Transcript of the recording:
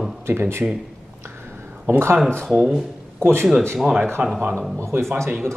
这片区域。我们看从过去的情况来看的话呢，我们会发现一个。